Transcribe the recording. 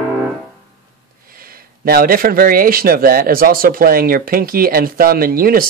Now, a different variation of that is also playing your pinky and thumb in unison.